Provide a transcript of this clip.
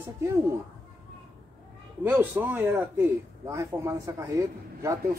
Essa aqui é uma. O meu sonho era ter, dar uma reformada nessa carreta. Já tenho.